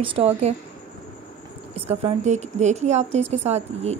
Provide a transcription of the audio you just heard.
Stock है। इसका front देख लिया आपने। इसके साथ ये।